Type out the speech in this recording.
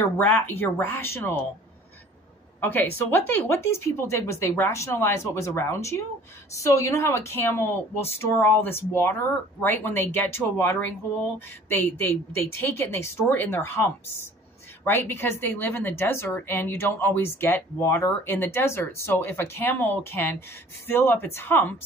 You're rational. Okay, so what these people did was they rationalized what was around you. So you know how a camel will store all this water, right? When they get to a watering hole, they take it and they store it in their humps, right? Because they live in the desert and you don't always get water in the desert. So if a camel can fill up its humps,